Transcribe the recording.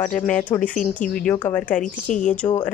और मैं थोड़ी सी इनकी वीडियो कवर करी थी कि ये जो।